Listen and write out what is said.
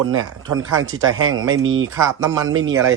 เนี่ยค่อนข้างที่จะแห้งไม่มีคราบน้ำมันไม่มีอะไร